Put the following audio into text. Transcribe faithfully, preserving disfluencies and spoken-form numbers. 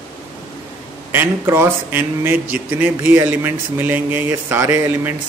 N cross N में जितने भी एलिमेंट्स मिलेंगे ये सारे एलिमेंट्स।